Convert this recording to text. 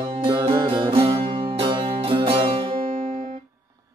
Darararan, dan, daran.